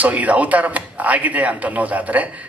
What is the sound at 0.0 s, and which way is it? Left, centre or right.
A man's voice, right.